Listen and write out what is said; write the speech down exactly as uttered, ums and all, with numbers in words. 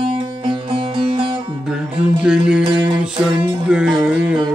Bir gün gelir sen de.